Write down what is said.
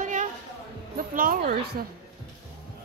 Yeah, the flowers.